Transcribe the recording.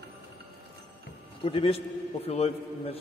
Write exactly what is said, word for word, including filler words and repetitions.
Shkurtimisht po fillojmë me.